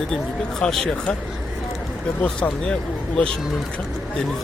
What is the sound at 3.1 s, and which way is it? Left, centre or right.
Speech, centre.